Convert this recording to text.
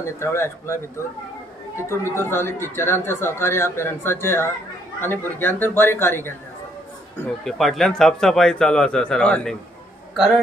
नेत्रावळी हायस्कुला भितर. तितून भितर सगळे टिचरांचे सहकार्य आहा, पेरंट्साचे आहा आनी भुरग्यान तर बरें कार्य केल्लें आसा. ओके, फाटल्यान साफसफाई चालू आसा सरावंडींग. कारण.